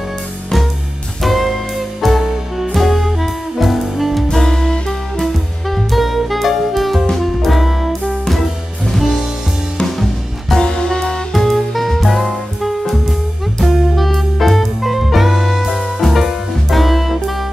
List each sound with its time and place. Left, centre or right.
1.2 s music: centre
4.5 s music: centre
5.2 s music: centre
10.6 s music: left
11.3 s music: centre
13.7 s music: centre
13.9 s music: centre